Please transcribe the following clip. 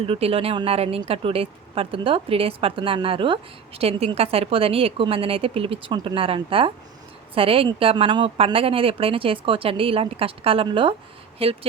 డ్యూటీలోనే ఉన్నారండి. ఇంకా 2 డేస్ పడుతుందో 3 డేస్ పడుతుందో అన్నారు. స్ట్రెంత్ ఇంకా సరిపోదని ఎక్కువ మందిని అయితే పిలిపించుకుంటున్నారంట. సరే, ఇంకా మనము పండగ అనేది ఎప్పుడైనా చేసుకోవచ్చండి. ఇలాంటి కష్టకాలంలో హెల్ప్.